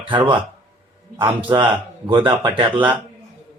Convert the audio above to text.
ठरवा, आमचा गोदापट्यातला.